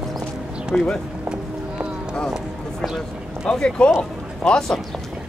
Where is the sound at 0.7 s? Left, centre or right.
Centre.